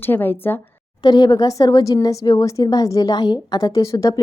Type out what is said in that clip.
ठेवायचा. तर हे बघा, सर्व जिन्नस व्यवस्थित भाजलेलं आहे. आता ते सुद्धा.